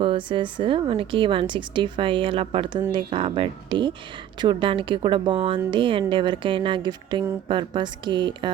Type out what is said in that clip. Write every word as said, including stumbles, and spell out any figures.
Purses మనకి one sixty five అలా పడుతుంది కాబట్టి చూడ్డానికి కూడా బాగుంది. అండ్ ఎవరికైనా గిఫ్టింగ్ పర్పస్కి.